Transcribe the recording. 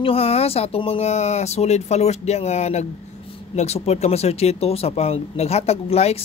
Inyo ha sa atong mga solid followers diya nga nag-support ka Master Chito sa pag naghatag og likes.